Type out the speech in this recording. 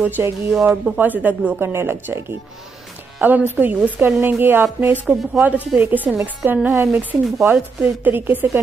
हो जाएगी और बहुत ज़्यादा ग्लो करने लग जाएगी। अब हम इसको यूज़ कर लेंगे। आपने इसको बहुत अच्छे तरीके से मिक्स करना है, मिक्सिंग बहुत अच्छे तरीके से करनी।